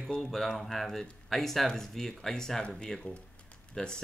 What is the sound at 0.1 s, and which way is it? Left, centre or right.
Speech, centre.